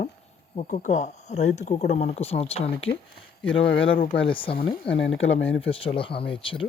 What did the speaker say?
ఒక్కొక్క రైతుకు కూడా మనకు సంవత్సరానికి 20,000 రూపాయలు ఇస్తామని ఆయన ఎన్నికల మేనిఫెస్టోలో హామీ ఇచ్చారు.